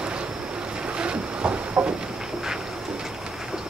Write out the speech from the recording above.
(no speech)